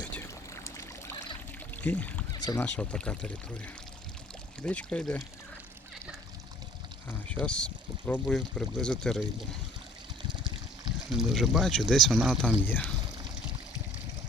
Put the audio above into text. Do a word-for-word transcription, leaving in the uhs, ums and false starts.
І це наша така територія. Водичка йде. А зараз спробую приблизити рибу. Не дуже бачу, десь вона там є.